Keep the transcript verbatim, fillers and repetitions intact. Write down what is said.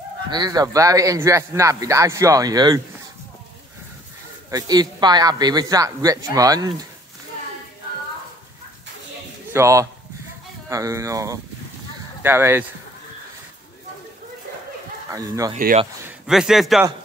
This is a very interesting abbey that I've shown you. It's Eastby Abbey, which is at Richmond. So, I don't know. There is, I don't know here. This is the